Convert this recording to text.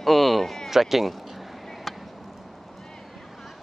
Trekking.